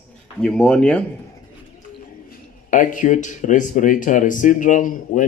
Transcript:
Pneumonia, acute respiratory syndrome. When